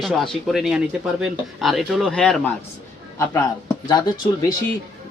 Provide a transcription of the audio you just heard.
180 করে নিয়ে নিতে পারবেন। আর এটা হলো হেয়ার মাস্ক, আপনার যাদের চুল বেশি।